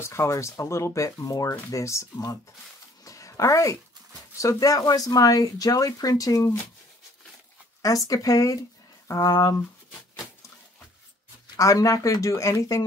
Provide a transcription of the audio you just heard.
Colors a little bit more this month. All right, so that was my Gelli printing escapade. I'm not going to do anything